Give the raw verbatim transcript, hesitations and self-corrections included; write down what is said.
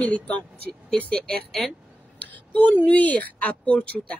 Militant du P C R N pour nuire à Paul Chouta.